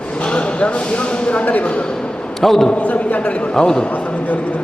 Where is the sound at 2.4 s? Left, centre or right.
Centre.